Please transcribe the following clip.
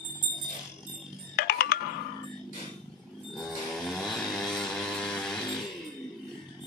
(no speech)